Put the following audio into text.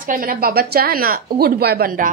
आजकल मेरा बच्चा है ना गुड बॉय बन रहा।